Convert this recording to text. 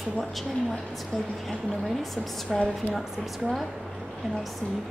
For watching, like this vlog if you haven't already, subscribe if you're not subscribed, and I'll see you